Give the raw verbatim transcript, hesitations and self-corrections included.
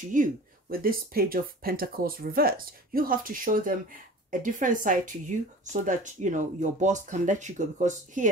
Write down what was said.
To you with this Page of Pentacles reversed. You have to show them a different side to you so that, you know, your boss can let you go, because here.